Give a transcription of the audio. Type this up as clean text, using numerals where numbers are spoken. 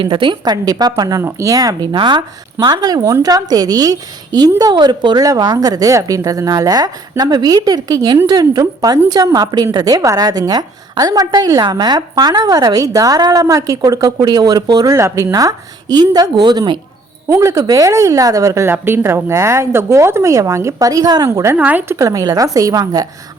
அப்படின்றதையும் கண்டிப்பாக பண்ணணும். ஏன் அப்படின்னா மார்கழி 1ஆம் தேதி இந்த ஒரு பொருளை வாங்குறது அப்படின்றதுனால நம்ம வீட்டிற்கு என்றென்றும் பஞ்சம் அப்படின்றதே வராதுங்க. அது மட்டும் இல்லாமல் பண வரவை தாராளமாக்கி கொடுக்கக்கூடிய ஒரு பொருள் அப்படின்னா இந்த கோதுமை. உங்களுக்கு வேலை இல்லாதவர்கள் அப்படின்றவங்க இந்த கோதுமையை வாங்கி பரிகாரம் கூட ஞாயிற்றுக்கிழமையில தான் செய்வாங்க.